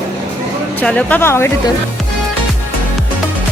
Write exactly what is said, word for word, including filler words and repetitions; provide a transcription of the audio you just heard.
চলো বাবা, আমাকে একটু তোল।